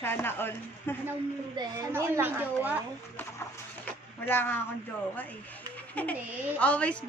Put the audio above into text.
Sana all. Sana all may jowa. Wala nga akong jowa eh. Hindi. Always.